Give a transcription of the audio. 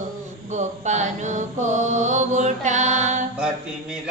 గొప్పను కోవుట.